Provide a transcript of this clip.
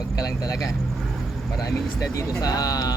Ka lang talaga. Maraming isda dito sa